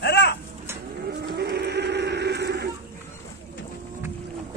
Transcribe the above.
Era.